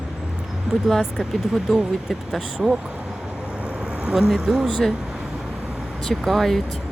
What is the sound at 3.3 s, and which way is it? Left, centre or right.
Vehicle, right.